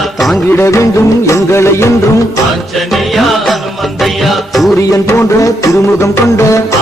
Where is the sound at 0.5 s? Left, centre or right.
Left.